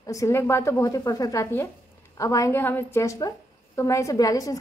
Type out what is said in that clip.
और सिलने के बाद तो बहुत ही परफेक्ट आती है। अब आएंगे हम इस चेस्ट पर, तो मैं इसे 42 इंच।